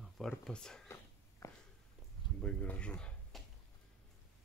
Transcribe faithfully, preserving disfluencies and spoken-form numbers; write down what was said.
Varpas. Labai gražu.